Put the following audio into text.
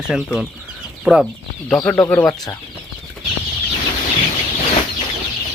তো পুরা ডকের ডকের বাচ্চা।